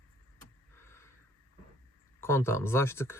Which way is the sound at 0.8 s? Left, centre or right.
Centre.